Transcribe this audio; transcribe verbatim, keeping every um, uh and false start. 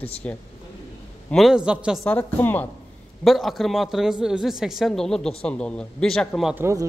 Buni zapchastlari qimmat. Bir akkumulatoringizni o'zi sakson dollar, to'qson dollar. besh akkumulatoringiz.